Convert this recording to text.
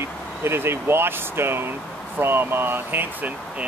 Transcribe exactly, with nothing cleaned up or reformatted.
It is a wash stone from uh, Hampson.